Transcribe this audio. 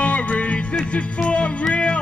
This is for real.